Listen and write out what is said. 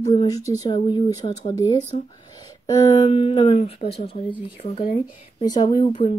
Vous pouvez m'ajouter sur la Wii U et sur la 3DS. Hein. Ah bah non, je suis pas sur la 3DS vu qu'il faut un code ami. Mais sur la Wii U, vous pouvez me